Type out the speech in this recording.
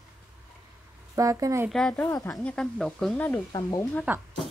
Và cây này ra rất là thẳng nha các anh, độ cứng nó được tầm 4H ạ.